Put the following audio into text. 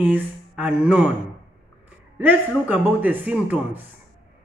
Is unknown. Let's look about the symptoms.